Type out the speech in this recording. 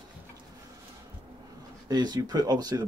Is you put obviously the